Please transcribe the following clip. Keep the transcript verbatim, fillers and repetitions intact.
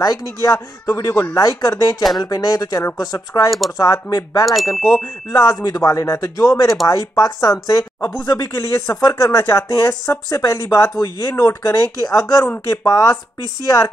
Like नहीं किया तो वीडियो को लाइक कर दें, चैनल पे नए तो चैनल को सब्सक्राइब और साथ में बेल आइकन को लाजमी दबा लेना है। तो जो मेरे भाई पाकिस्तान से अबू ज़बी के लिए सफ़र करना चाहते हैं, सबसे पहली बात वो ये नोट करें कि अगर उनके पास P C R.